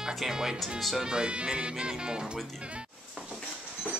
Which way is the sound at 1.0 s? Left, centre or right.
Right.